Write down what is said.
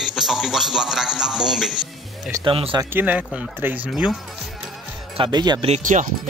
Pessoal que gosta do atraque da Bomber. Estamos aqui, né, com 3 mil. Acabei de abrir aqui, ó.